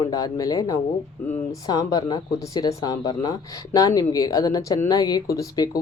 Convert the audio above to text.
ಆದಮೇಲೆ ನಾವು ಸಾಂಬಾರನ್ನ, ಕುದಿಸಿರೋ ಸಾಂಬಾರನ್ನ ನಾನು ನಿಮಗೆ ಅದನ್ನು ಚೆನ್ನಾಗಿ ಕುದಿಸ್ಬೇಕು.